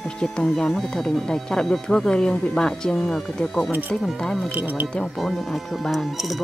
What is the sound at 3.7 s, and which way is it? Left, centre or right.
Speech, right.